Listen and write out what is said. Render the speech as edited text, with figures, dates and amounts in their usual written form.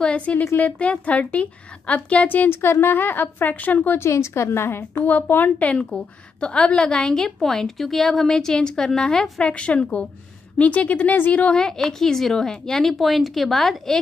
को ऐसे लिख लेते हैं 30। अब क्या चेंज करना है, अब फ्रैक्शन को चेंज करना है 2/10 को। तो अब लगाएंगे पॉइंट, क्योंकि अब हमें चेंज करना है फ्रैक्शन को। नीचे कितने ज़ीरो हैं, एक ही ज़ीरो है, यानी पॉइंट के बाद एक।